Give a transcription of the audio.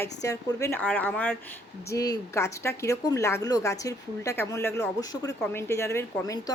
Share করবেন। আর আমার যে গাছটা কীরকম লাগলো, গাছের ফুলটা কেমন লাগলো অবশ্য করে কমেন্টে জানাবেন। কমেন্ট তো।